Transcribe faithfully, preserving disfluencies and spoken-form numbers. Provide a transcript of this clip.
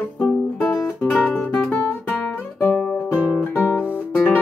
(no speech)